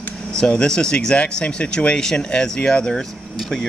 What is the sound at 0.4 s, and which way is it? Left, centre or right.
A man's voice, centre.